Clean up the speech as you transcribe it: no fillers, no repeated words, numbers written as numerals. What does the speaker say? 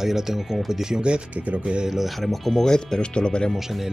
Todavía lo tengo como petición get, que creo que lo dejaremos como get, pero esto lo veremos en el